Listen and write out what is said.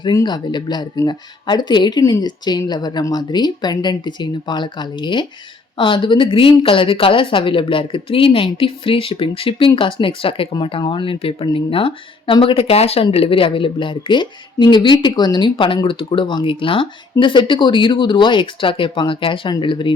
Ring அவைலபிளாக இருக்குங்க. அடுத்து 18 இன்ச்சஸ் செயினில் வர்ற மாதிரி பெண்டன்ட் செயின் பாலக்காலேயே. அது வந்து green colour, colours அவைலபிளாக இருக்குது. 390 free shipping. Shipping காஸ்ட்னு extra கேட்க மாட்டாங்க. ஆன்லைன் பே பண்ணிங்கன்னா நம்மக்கிட்ட cash on delivery அவைலபிளாக இருக்குது. நீங்கள் வீட்டுக்கு வந்தோடனே பணம் கொடுத்து கூட வாங்கிக்கலாம். இந்த செட்டுக்கு ஒரு 20 ரூபா எக்ஸ்ட்ரா கேட்பாங்க cash on delivery.